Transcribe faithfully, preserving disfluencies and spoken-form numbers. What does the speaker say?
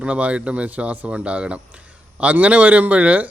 പൂർണ്ണമായിട്ടും വിശ്വാസമുണ്ടാകണം. അങ്ങനെ വരുമ്പോൾ.